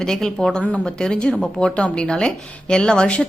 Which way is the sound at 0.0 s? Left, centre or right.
Centre.